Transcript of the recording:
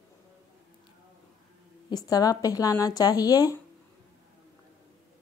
इस तरह पहलाना चाहिए।